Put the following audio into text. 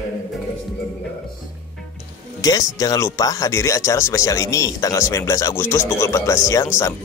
Guys, jangan lupa hadiri acara spesial ini tanggal 19 Agustus pukul 14 siang sampai.